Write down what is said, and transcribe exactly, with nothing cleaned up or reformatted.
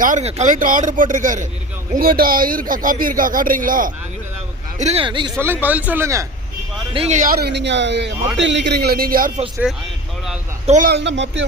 யாருங்க collector order போட்டிருக்காரு. உங்ககிட்ட இருக்கா? காப்பி இருக்கா? காட்டுறீங்களா? இருங்க, நீங்க சொல்லுங்க, பதில் சொல்லுங்க. நீங்க யாருங்க? நீங்க மப்டியில் நிக்கிறீங்களே, நீங்க யார் ஃபர்ஸ்ட்? டோலால்னா மப்டி.